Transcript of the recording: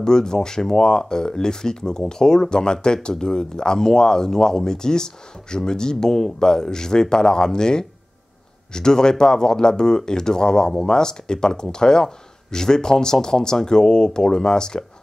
Bœuf devant chez moi, les flics me contrôlent. Dans ma tête, à moi, noir ou métis, je me dis, bon, bah, je vais pas la ramener, je devrais pas avoir de la bœuf et je devrais avoir mon masque, et pas le contraire. Je vais prendre 135 € pour le masque.